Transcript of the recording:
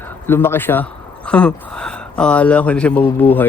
Lumaki siya. Akala ko hindi siya mabubuhay.